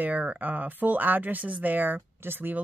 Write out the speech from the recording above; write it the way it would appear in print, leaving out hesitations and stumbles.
Their full address is there. Just leave a